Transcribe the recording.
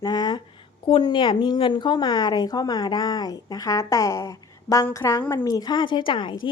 นะคุณเนี่ยมีเงินเข้ามาอะไรเข้ามาได้นะคะ แต่ บางครั้งมันมีค่าใช้จ่ายที่